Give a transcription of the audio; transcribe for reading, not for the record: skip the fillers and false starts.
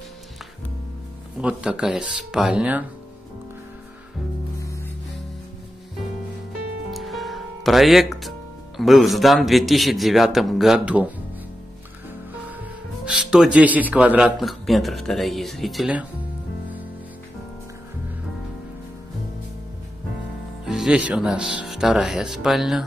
Вот такая спальня. Проект был сдан в 2009 году. 110 квадратных метров, дорогие зрители. Здесь у нас вторая спальня.